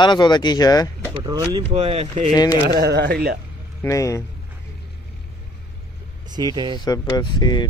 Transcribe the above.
1800 دا کی شے؟ پٹرول نہیں پوایا۔ نہیں، نہیں۔ 4000 ہی لا۔ نہیں۔ سیٹ ہے۔ Super set.